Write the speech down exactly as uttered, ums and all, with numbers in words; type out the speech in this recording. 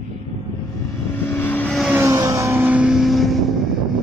(no speech)